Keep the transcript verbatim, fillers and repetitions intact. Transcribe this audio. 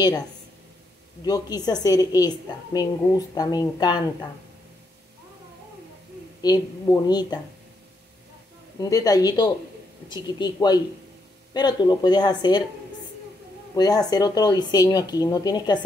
Yo quise hacer esta, me gusta, me encanta. Es bonita. Un detallito chiquitico ahí, pero tú lo puedes hacer, puedes hacer otro diseño aquí, no tienes que hacer.